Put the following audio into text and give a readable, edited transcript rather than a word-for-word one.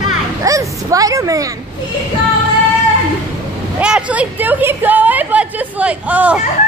That's Spider-Man. Keep going. They actually do keep going, but just like, oh.